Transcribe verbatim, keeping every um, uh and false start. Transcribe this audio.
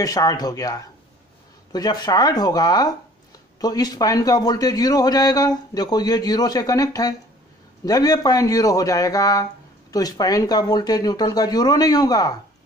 ये शॉर्ट हो गया। तो जब शॉर्ट होगा तो इस पॉइंट का वोल्टेज जीरो हो जाएगा। देखो ये जीरो से कनेक्ट है, जब ये पॉइंट जीरो हो जाएगा तो इस पॉइंट का वोल्टेज न्यूट्रल का जीरो नहीं होगा।